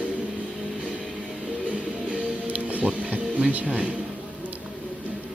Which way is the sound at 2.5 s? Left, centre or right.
Right.